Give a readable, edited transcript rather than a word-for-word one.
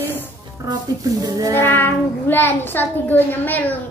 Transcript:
Roti beneran. Terang bulan iso dienggo nyemil.